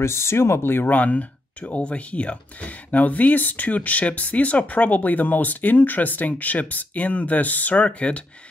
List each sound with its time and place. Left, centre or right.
0.0 s speech: left
0.9 s speech: left